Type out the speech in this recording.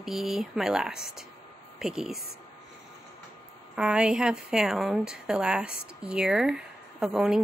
Be my last piggies. I have found the last year of owning